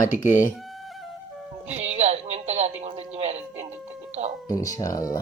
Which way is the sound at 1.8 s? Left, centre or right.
Right.